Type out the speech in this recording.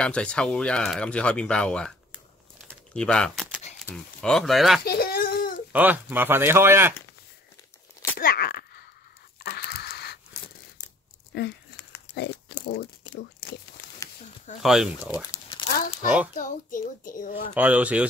監製抽啊，今次開邊包好啊？呢包，嗯，好嚟啦，好啊，麻煩你開啊。嗱，嗯，開到屌屌，開唔到啊！我開到屌屌啊！開到少。